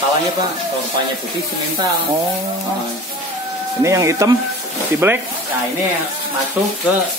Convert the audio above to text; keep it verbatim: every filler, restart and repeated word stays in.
Kepalanya Pak, kalau kepalanya putih simental. Oh. Ini yang hitam, si black. Nah, ini masuk ke.